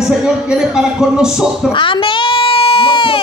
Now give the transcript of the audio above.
Señor tiene para con nosotros. Amén.